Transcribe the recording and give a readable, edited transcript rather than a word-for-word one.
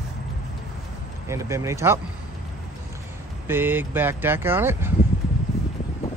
And a bimini top. Big back deck on it.